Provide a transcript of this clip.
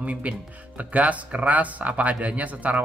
Pemimpin tegas, keras, apa adanya, secara